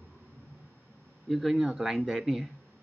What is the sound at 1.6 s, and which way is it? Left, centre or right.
Speech, centre.